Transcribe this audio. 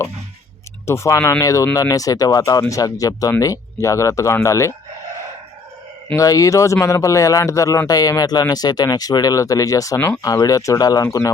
తుఫాన్ అనేది ఉందనేసి అయితే వాతావరణ శాఖ చెప్తుంది. జాగ్రత్తగా ఉండాలి. ఇంకా ఈరోజు మదనపల్లి ఎలాంటి ధరలు ఉంటాయి, ఏమి ఎట్లా అనేసి అయితే నెక్స్ట్ వీడియోలో తెలియజేస్తాను. ఆ వీడియో చూడాలనుకునే.